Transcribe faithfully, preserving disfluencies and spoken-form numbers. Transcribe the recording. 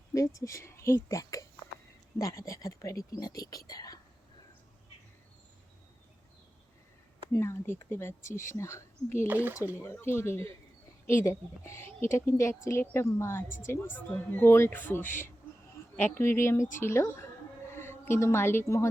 বুঝেছিস? এই দেখ, দাঁড়া দেখাতে পারি কিনা দেখি, দাঁড়া। না দেখতে পাচ্ছিস না, গেলেই চলে যাবে। এই রে, এই দেখ, এই দেখ, এটা কিন্তু অ্যাকচুয়ালি একটা মাছ জানিস তো, গোল্ড ফিশ, অ্যাকুয়ারিয়ামে ছিল, কিন্তু মালিক মহোদয়।